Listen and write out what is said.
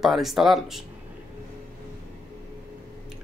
Para instalarlos.